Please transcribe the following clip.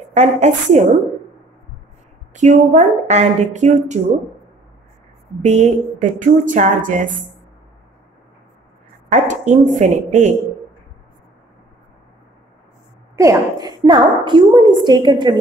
And assume Q1 and Q2 be the two charges at infinity. Clear? Now Q1 is taken from